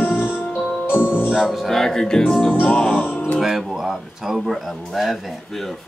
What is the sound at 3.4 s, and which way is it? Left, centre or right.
Speech, centre.